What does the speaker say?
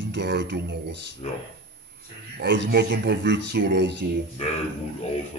Unterhaltung aus. Ja. Also mal so ein paar Witze oder so. Na gut, außer.